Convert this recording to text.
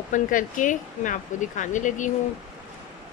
Open करके मैं आपको दिखाने लगी हूँ।